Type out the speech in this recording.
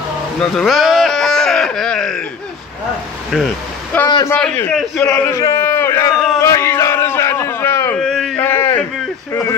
Not the hey! Hey, Mikey, you're on the show! Yeah, Mikey's on the show! Hey!